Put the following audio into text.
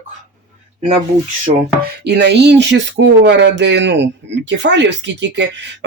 На будь-що. І на інші сковороди, ну, тефалівські тільки.